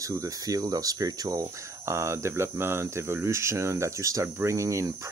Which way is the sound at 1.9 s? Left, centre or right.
Right.